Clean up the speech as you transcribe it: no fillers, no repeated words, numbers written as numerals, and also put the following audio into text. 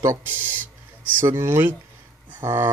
Stops suddenly.